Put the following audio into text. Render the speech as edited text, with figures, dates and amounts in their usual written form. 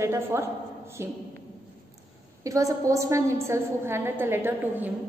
Letter for him. It was a postman himself who handed the letter to him.